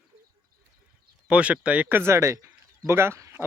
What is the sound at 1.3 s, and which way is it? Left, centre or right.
Speech, centre.